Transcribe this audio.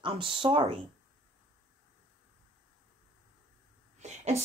I'm sorry. And